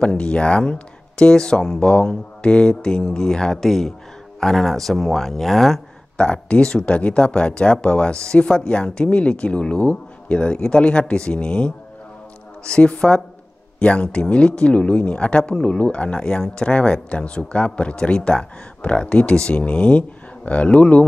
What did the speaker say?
Pendiam, C. Sombong, D. Tinggi hati. Anak-anak semuanya, tadi sudah kita baca bahwa sifat yang dimiliki Lulu, kita lihat di sini, sifat yang dimiliki Lulu ini, adapun Lulu anak yang cerewet dan suka bercerita. Berarti di sini Lulu